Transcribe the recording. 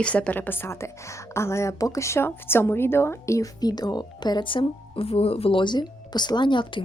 І все переписати. Але поки що в цьому відео і в відео перед цим в влозі посилання активно.